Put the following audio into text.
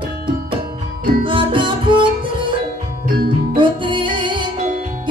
Ana putri putri.